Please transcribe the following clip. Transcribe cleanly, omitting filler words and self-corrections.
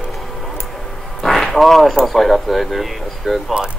Oh, that sounds what I got today, dude. That's good. Fuck.